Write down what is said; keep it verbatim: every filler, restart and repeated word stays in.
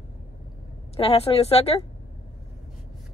Can I have some of your sucker?